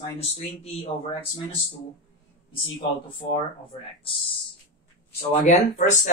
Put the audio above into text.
Minus 20 over x minus 2 is equal to 4 over x. So again, first step.